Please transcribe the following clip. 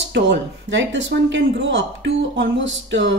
Tall, right? This one can grow up to almost